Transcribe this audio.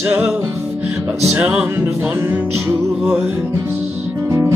By the sound of one true voice.